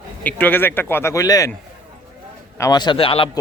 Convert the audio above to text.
একটু আগে যে একটা কথা কইলেন আমার সাথে আলাপ।